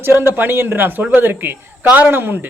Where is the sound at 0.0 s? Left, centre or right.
Right.